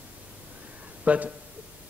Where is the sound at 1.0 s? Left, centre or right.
Right.